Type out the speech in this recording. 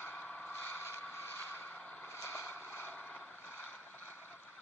(no speech)